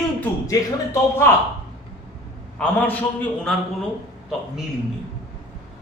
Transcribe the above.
কিন্তু যেখানে তফাৎ, আমার সঙ্গে ওনার কোনো মিল নেই।